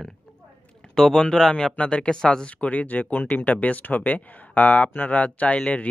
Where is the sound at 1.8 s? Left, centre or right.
Left.